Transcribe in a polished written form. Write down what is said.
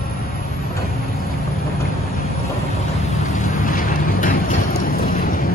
(no speech)